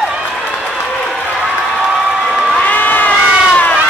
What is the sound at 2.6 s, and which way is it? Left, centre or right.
Crowd, left.